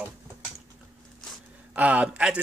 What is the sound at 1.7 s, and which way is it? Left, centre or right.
Speech, centre.